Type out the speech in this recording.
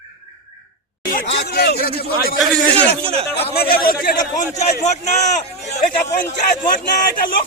আপনাকে বলছি, এটা পঞ্চায়েত ভোট না, এটা পঞ্চায়েত ভোট না, এটা লোক।